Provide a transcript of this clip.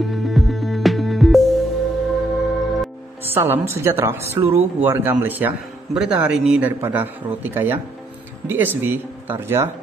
Salam sejahtera seluruh warga Malaysia. Berita hari ini daripada Roti Kaya, DSV Tarja.